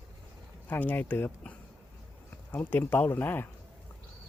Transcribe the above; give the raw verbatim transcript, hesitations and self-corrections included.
ห้างใหญ่เติบ เอามันเต็มเป๋าแล้วนะ